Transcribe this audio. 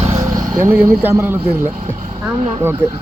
எனக்கு கேமராவில் தெரியல. ஆமாம். ஓகே.